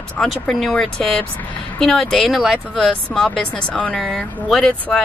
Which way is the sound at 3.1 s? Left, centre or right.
Centre.